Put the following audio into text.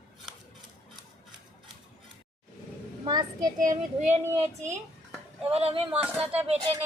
মাছ কেটে আমি ধুয়ে নিয়েছি। এবার আমি মশলাটা বেটে নেব।